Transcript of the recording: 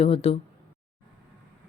હતો.